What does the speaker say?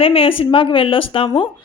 మేము సినిమాకి వెళ్ళొస్తాము.